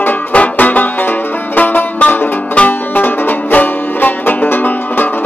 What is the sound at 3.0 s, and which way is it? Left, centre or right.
Music, left.